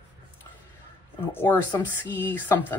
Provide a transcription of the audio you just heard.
Or some sea something.